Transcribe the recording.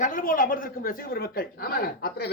கடல் போல் அமர்ந்திருக்கும் ரசிக பெருமக்கள். ஆமாங்க. அத்தனை.